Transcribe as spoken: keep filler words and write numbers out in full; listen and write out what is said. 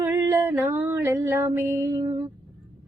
உள்ள நாளெல்லாமே.